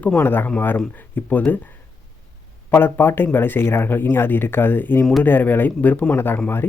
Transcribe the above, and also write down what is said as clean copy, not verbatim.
விருப்பமானதாக மாறும். இப்போது பலர் பார்ட் டைம் வேலை செய்கிறார்கள். இனி அது இருக்காது. இனி முழு நேர வேலையும் விருப்பமானதாக மாறி.